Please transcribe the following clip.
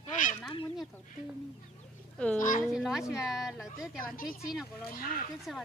Có rồi nó muốn như thổ tư nè. Ừ. Chỉ nói chuyện lỡ tứ tiền bằng thế chi nào của nó nhá, tứ cho.